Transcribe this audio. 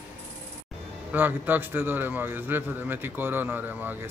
Τώρα κοιτάξτε εδώ ρε μάγκες, βλέπετε με την κορώνα ρε μάγκες.